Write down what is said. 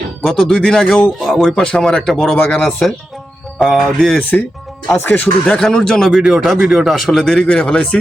গত 2 দিন আগেও ওই পাশে আমার একটা বড় বাগান আছে, দিয়েছি। আজকে শুধু দেখানোর জন্য ভিডিওটা আসলে দেরি করে ফেলাইছি।